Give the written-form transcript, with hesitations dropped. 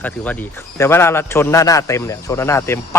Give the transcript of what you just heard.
ก็ถือว่าดี แต่เวลาเราชนหน้าหน้าเต็มเนี่ยชนหน้าหน้าเต็ม